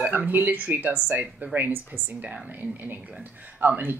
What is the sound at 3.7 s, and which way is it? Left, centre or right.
Speech, right.